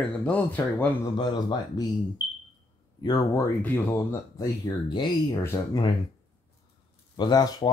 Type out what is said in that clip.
In the military, one of the motives might be you're worried people think you're gay or something. But that's why.